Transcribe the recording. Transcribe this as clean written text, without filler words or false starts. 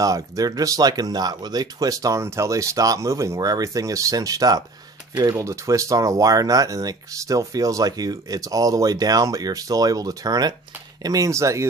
They're just like a nut where they twist on until they stop moving, where everything is cinched up. If you're able to twist on a wire nut and it still feels like it's all the way down, but you're still able to turn it, it means that you